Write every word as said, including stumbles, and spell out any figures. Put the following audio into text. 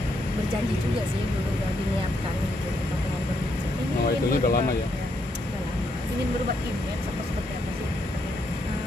Berjanji juga sih dulu udah diniatkan gitu, kita pengen berubah. Oh, itunya udah lama ya? Udah lama. Ingin berubah image atau seperti apa sih?